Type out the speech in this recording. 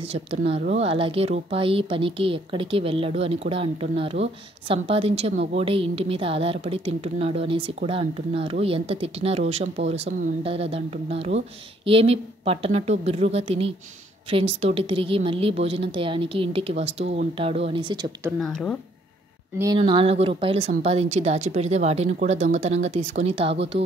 చెప్తున్నారు. అలాగే రూపాయి పనికి ఎక్కడికి వెళ్ళడు అని కూడా అంటున్నారు. సంపాదించే మొగోడే ఇంటి మీద ఆధారపడి తింటున్నాడు అనేసి కూడా అంటున్నారు. ఎంత తిట్టినా రోషం పౌరుషం ఉండదంటున్నారు. ఏమి పట్టనట్టు బిర్రుగా తిని ఫ్రెండ్స్ తోటి తిరిగి మళ్ళీ భోజనం టయానికి ఇంటికి వస్తూ ఉంటాడు అనేసి చెప్తున్నారు. నేను 4 రూపాయలు సంపాదించి దాచిపెడితే వాటిని కూడా దొంగతనంగా తీసుకొని తాగుతూ.